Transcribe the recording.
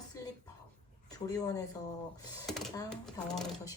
슬리퍼. 조리원에서랑 병원에서.